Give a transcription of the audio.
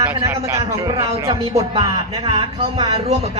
คณะกรรมการของเราจะมีบทบาทนะคะ เข้ามาร่วมกับ